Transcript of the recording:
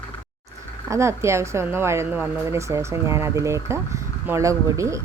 അത് അത്യാവശ്യം ഒന്ന് വഴന്ന് വന്നതിന് ശേഷം ഞാൻ അതിലേക്ക് മുളക് പൊടി,